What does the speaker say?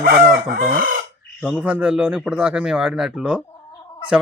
పందెం ఆడుతుంటాము. రంగు పందాల్లోని ఇప్పుడు దాకా మేము ఆడినట్లో.